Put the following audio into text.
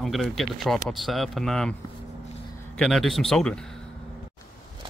I'm going to get the tripod set up and get now do some soldering.